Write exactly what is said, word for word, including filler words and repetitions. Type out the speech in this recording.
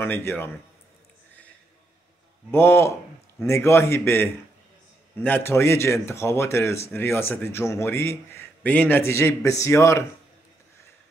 گرامی، با نگاهی به نتایج انتخابات ریاست جمهوری به این نتیجه بسیار.